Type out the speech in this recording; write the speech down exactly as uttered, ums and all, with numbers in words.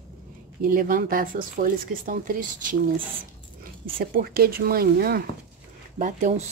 E levantar essas folhas que estão tristinhas. Isso é porque de manhã bateu um